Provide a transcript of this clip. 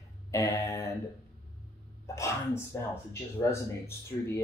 And the pine smells, it just resonates through the